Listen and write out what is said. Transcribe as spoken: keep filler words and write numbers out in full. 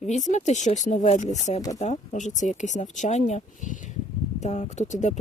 Візьмете щось нове для себе, да? Може, це якесь навчання. Так, тут іде.